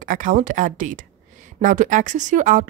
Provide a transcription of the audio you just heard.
account added. Now to access your Outlook